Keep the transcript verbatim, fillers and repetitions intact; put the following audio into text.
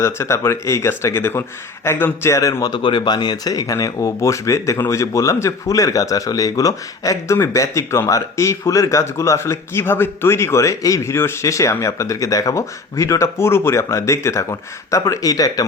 যাচ্ছে। তারপরে এই গাছটাকে দেখুন একদম চেয়ারের মতো করে বানিয়েছে, এখানে ও বসবে। দেখুন ওই যে বললাম যে ফুলের গাছ, আসলে এগুলো একদমই ব্যতিক্রম। আর এই ফুলের গাছগুলো আসলে কিভাবে তৈরি করে এই ভিডিওর শেষে আমি আপনাদেরকে দেখাবো, ভিডিওটা পুরোপুরি আপনারা দেখতে থাকুন। তারপরে এইটা একটা।